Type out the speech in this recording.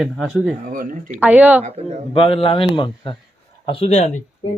असू दे. हो ना, ठीक आहे. आय. आपण जाऊ. बघ, लावेन मग, असू दे आधी.